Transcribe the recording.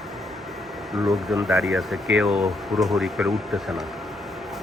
লোকজন দাঁড়িয়ে আছে, কেউ হুড়োহুড়ি করে উঠতেছে না।